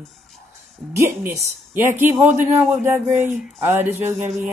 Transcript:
Getting this. Yeah, keep holding on with that, Gray. This really gonna be.